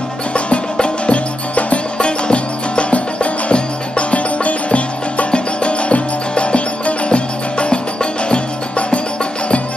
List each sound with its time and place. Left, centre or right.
0.3 s music: left
2.0 s music: left